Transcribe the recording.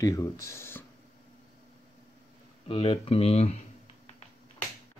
Hoods. Let me.